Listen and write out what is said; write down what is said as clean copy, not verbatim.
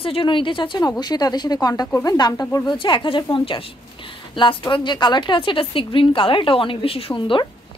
জন্য নিতে চাচ্ছেন অবশ্যই তাদের সাথে কন্ট্যাক্ট করবেন। দামটা পড়বে হচ্ছে 1050। লাস্ট ওয়ান যে কালারটা আছে এটা sea green colour, এটা অনেক বেশি সুন্দর।